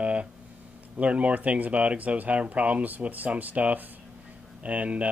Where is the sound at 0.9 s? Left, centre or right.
Right.